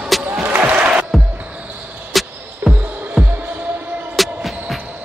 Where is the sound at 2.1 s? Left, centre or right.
Centre.